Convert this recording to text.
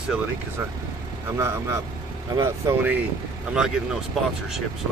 Facility, because I'm not throwing any, I'm not getting no sponsorships.